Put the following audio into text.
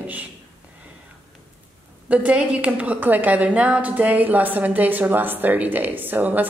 The date you can click either now, today, last 7 days, or last 30 days. So let's